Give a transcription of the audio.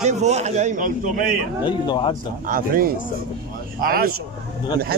2 في 1 ايمن. 300. أيوه لو عدى. عفرين. 10.